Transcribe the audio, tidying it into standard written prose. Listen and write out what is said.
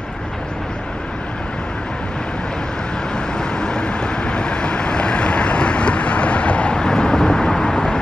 (no speech)